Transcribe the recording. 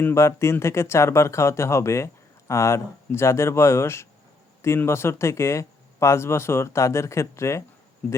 3 থেকে 4 বার খাওয়াতে হবে। আর যাদের বয়স 3 বছর থেকে 5 বছর তাদের ক্ষেত্রে।